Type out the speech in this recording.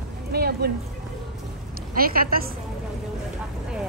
Ayo, Bun. Ayo ke atas.